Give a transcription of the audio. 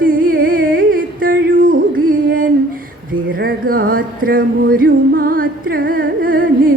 തഴുകിയൻ വിറഗാത്രമൊരു മാത്ര.